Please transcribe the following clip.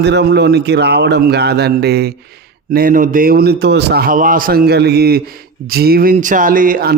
మందిరంలోనికి రావడం కాదండి, నేను దేవునితో సహవాసం కలిగి జీవించాలి.